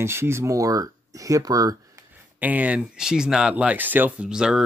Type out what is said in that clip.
And she's more hipper, and she's not like self-observed.